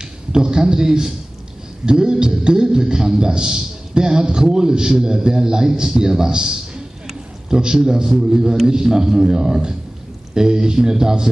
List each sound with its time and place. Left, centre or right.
0.3 s a man's voice: centre